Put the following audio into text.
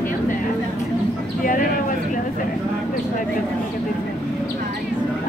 The other one was closer. Look, look, look, look at this one.